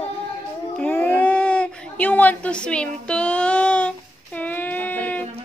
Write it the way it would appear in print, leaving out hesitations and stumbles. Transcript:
You want to swim too?